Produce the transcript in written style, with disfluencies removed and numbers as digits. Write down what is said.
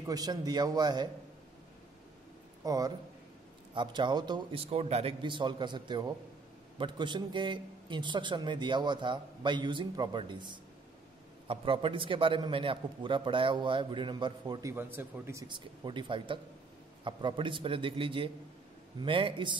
Question दिया हुआ है और आप चाहो तो इसको डायरेक्ट भी सॉल्व कर सकते हो, बट क्वेश्चन के इंस्ट्रक्शन में दिया हुआ था by using properties. अब प्रॉपर्टीज़ के बारे में मैंने आपको पूरा पढ़ाया हुआ है वीडियो नंबर 41 से 46 45 तक। आप प्रॉपर्टीज़ पहले देख लीजिए। मैं इस